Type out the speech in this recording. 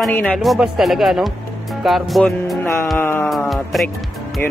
Kanina, lumabas talaga, no? Carbon Trek. Ayun.